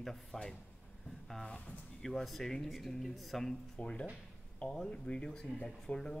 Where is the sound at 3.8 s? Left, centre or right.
Left.